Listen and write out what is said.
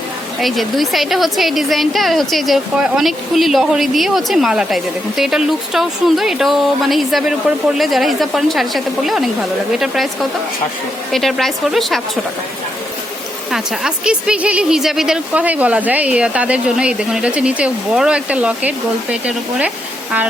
এই যে দুই সাইডে হচ্ছে এই ডিজাইনটা, আর হচ্ছে এই যে অনেকগুলি লহরি দিয়ে হচ্ছে মালাটা, এই যে দেখুন। তো এটার লুকসটাও সুন্দর, এটাও মানে হিজাবের উপরে পড়লে, যারা হিজাব পরেন শাড়ির সাথে পরলে অনেক ভালো লাগবে। এটার প্রাইস কত? 700। এটার প্রাইস পড়বে 700 টাকা। আচ্ছা, আজকে স্পেশালি হিজাবিদের কথাই বলা যায়, তাদের জন্য। এই দেখুন, এটা হচ্ছে নিচে বড় একটা লকেট গোল পেটের উপরে, আর